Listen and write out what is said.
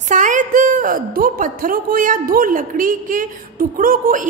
शायद दो पत्थरों को या दो लकड़ी के टुकड़ों को।